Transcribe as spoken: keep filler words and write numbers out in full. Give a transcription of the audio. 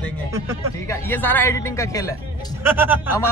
लेंगे, ठीक है। ये सारा एडिटिंग का खेल है। हम।